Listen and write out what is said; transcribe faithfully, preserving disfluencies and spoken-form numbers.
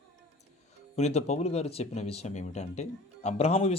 పునీత పౌలు గారు చెప్పిన విషయం ఏమిటంటే, అబ్రహాము.